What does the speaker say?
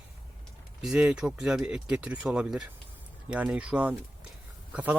Bize çok güzel bir ek getirisi olabilir. Yani şu an kafadan.